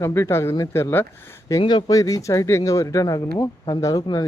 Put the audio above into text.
Complete ஆகுதுன்னே தெரில. எங்கே போய் ரீச் ஆகிட்டு எங்கே ரிட்டர்ன் ஆகணுமோ அந்த அளவுக்கு நான்.